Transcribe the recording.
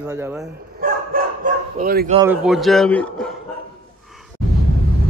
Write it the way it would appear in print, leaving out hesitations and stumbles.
जाना है, पता नहीं कहाँ पे पहुंचे हैं अभी।